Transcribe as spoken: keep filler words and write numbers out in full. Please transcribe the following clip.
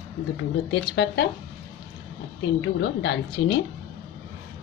দু টুকরো তেজপাতা আর তিন টুকরো ডালচিনি।